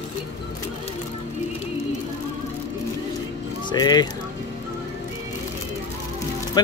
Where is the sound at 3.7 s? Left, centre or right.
Centre.